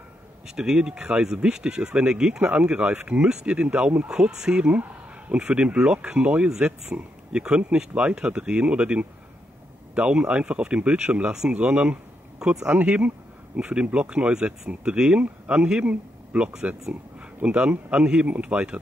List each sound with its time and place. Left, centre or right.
0.6 s speech: centre
4.1 s speech: centre
12.6 s speech: right